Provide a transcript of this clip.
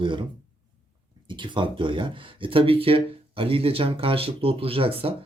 2 faktöriyel. Tabii ki Ali ile Cem karşılıklı oturacaksa.